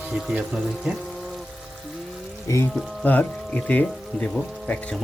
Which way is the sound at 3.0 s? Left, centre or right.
Left.